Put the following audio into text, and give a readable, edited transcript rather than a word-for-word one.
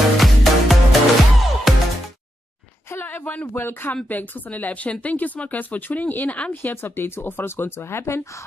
Hello everyone, welcome back to Sunny Live Chain. Thank you so much guys for tuning in. I'm here to update you of what's going to happen.